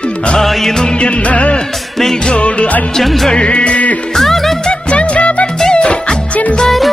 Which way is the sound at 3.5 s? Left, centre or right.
Left.